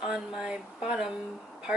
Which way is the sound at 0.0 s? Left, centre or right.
Centre.